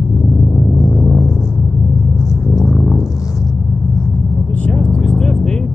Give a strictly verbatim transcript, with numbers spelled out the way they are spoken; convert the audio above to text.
Well, this shaft's too stiff, dude.